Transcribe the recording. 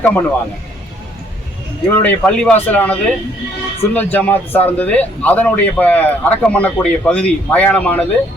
பண்ணுவாங்க. இவருடைய பள்ளிவாசலானது சுன்னத் ஜமாத் சார்ந்தது. அதனுடைய அடக்கம் பண்ணக்கூடிய பகுதி மயானமானது.